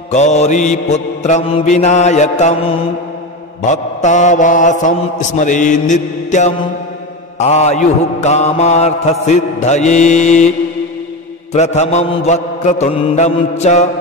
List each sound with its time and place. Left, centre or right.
0.1 s mantra: left
3.6 s mantra: left
11.5 s mantra: left